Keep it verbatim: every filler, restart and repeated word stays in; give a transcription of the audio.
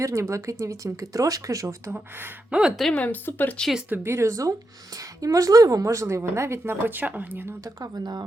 Блакитні відтінки, трошки жовтого. Ми отримаємо суперчисту бірюзу. І, можливо, можливо, навіть на початку. О, ні, ну така вона.